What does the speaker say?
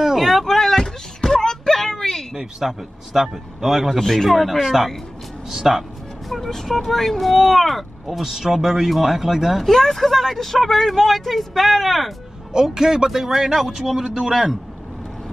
Yeah, but I like the strawberry. Babe, stop it. Stop it. Don't act like a baby right now. Stop. Stop. I like the strawberry more. Over strawberry, you gonna act like that? Yes, because I like the strawberry more. It tastes better. Okay, but they ran out. What you want me to do then?